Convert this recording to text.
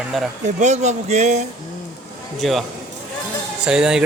भंडारा. हे बस बाबू घे. जेवा सगळेजण.